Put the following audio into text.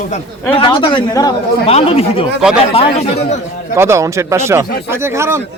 কত কত? 59 500। আচ্ছা, কারণ।